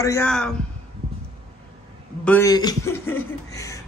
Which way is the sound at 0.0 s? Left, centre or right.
Centre.